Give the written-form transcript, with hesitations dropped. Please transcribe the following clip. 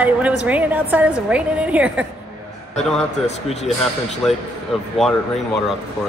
When it was raining outside, it was raining in here. I don't have to squeegee a half-inch lake of water, rainwater off the floor.